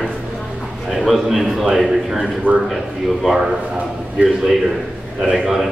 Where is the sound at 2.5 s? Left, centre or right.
Right.